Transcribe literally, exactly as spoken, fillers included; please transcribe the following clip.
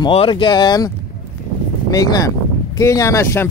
Morgen! Még nem. Kényelmesen.